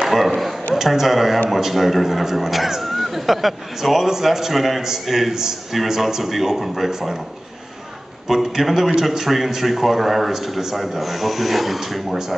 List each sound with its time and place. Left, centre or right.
0.0 s a man's voice: centre
8.3 s a man's voice: centre